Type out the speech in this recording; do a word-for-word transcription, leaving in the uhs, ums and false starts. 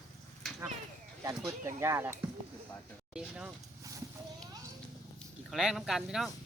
อ่ะจันพุทธจันย่าแล้ว พี่น้อง กินข้าวแรงน้ำกันพี่น้อง